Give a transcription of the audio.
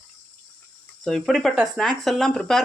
So இப்படிப்பட்ட snacks எல்லாம் prepare.